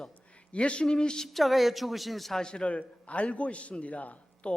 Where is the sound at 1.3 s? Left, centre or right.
Centre.